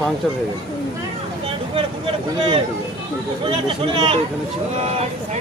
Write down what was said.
Puncture হয়ে গেছে, এই মেশিনগুলো তো এখানে ছিল।